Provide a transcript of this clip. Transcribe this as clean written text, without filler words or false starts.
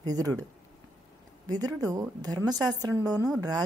విదురుడు. విదురుడు ధర్మశాస్త్రంలోనూ.